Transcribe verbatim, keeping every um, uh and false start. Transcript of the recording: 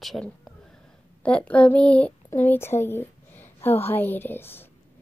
Let, let me let me tell you how high it is.